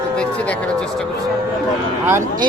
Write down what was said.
দেখছি, দেখানোর চেষ্টা করছি। আর এই